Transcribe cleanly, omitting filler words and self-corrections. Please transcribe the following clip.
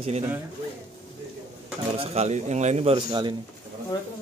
Sini deh. Baru sekali, yang lainnya baru sekali nih.